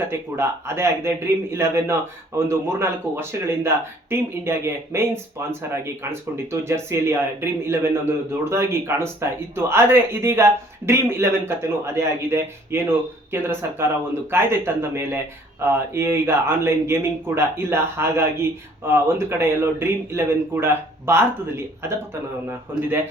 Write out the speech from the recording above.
ಕತೆ ಕೂಡ ಅದೇ ಆಗಿದೆ. ಡ್ರೀಮ್ 11 ಒಂದು 3-4 ವರ್ಷಗಳಿಂದ ಟೀಮ್ ಇಂಡಿಯಾಗೆ ಮೈನ್ ಸ್ಪಾನ್ಸರ್ ಆಗಿ ಕಾಣಿಸ್ಕೊಂಡಿತ್ತು. ಜರ್ಸಿಯಲ್ಲಿ ಡ್ರೀಮ್ 11 ಒಂದು ದೊಡ್ಡದಾಗಿ ಕಾಣಿಸ್ತಾ ಇತ್ತು. ಆದರೆ ಇದೀಗ ಡ್ರೀಮ್ 11 ಕತೆನೂ ಅದೇ ಆಗಿದೆ. ಏನು ಕೇಂದ್ರ ಸರ್ಕಾರ ಒಂದು ಕಾಯ್ದೆ ತಂದ ಮೇಲೆ ಈಗ ಆನ್ಲೈನ್ ಗೇಮಿಂಗ್ ಕೂಡ ಇಲ್ಲ. ಹಾಗಾಗಿ ಒಂದು ಕಡೆ ಎಲ್ಲೋ ಡ್ರೀಮ್ 11 ಕೂಡ ಭಾರತದಲ್ಲಿ ಅಧಪತನವನ್ನು ಹೊಂದಿದೆ.